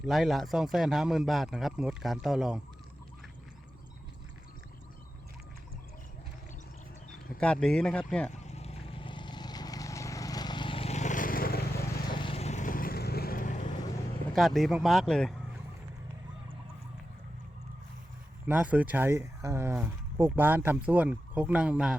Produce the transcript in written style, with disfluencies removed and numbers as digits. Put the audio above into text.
ไร่ละ250,000 บาทนะครับ งดการต่อรอง อากาศดีนะครับเนี่ย อากาศดีมากๆเลย น่าซื้อใช้ ปลูกบ้านทำสวนโคกนั่งนา